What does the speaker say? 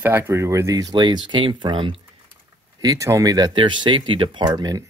Factory where these lathes came from, he told me that their safety department